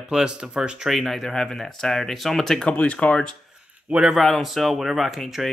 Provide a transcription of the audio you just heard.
Plus the first trade night they're having that Saturday. So I'm going to take a couple of these cards. Whatever I don't sell, whatever I can't trade.